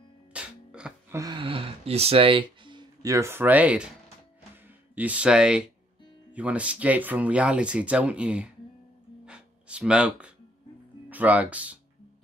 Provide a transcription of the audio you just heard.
You say you're afraid. You say you want to escape from reality, don't you? Smoke, drugs.